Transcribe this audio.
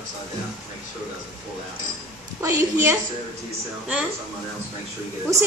Upside down, make sure it doesn't fall out. Why are you here? Serve it to yourself Huh? or someone else, make sure you get Who said?